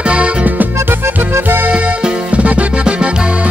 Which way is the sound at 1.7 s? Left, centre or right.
Right.